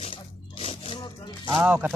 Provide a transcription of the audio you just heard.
Ah,